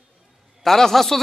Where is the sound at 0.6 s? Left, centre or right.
Centre.